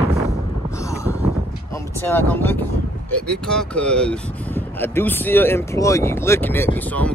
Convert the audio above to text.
I'm pretend like I'm looking at this car because I do see an employee looking at me, so I'm